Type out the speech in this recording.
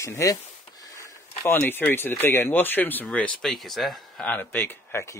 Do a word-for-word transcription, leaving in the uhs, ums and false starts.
Here. Finally through to the big end washroom, some rear speakers there, and a big Heki.